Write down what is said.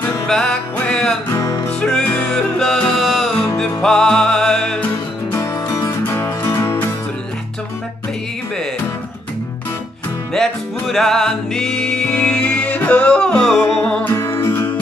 Back when true love departs. So lie to me, baby, that's what I need. Oh.